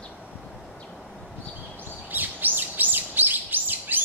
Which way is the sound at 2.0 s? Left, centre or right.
Right.